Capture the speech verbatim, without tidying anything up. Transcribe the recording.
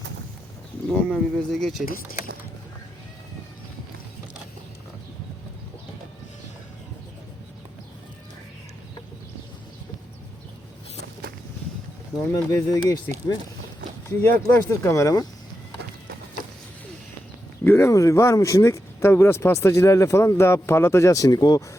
Normal bir beze geçelim. Normal beze geçtik mi? Şimdi yaklaştır kameramı. Görüyor musunuz? Var mı şimdi? Tabi biraz pastacılarla falan daha parlatacağız şimdi. O